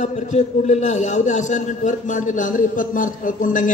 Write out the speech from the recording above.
ಪರಿಚಯ ಕೊಡ್ಲಿಲ್ಲ, ಯಾವುದೇ ಅಸೈನ್ಮೆಂಟ್ ವರ್ಕ್ ಮಾಡಲಿಲ್ಲ ಅಂದ್ರೆ 20 ಮಾರ್ಕ್ಸ್ ಕಳ್ಕೊಂಡಂಗೆ.